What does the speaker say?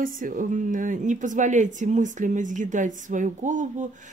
Не позволяйте мыслям изъедать свою голову.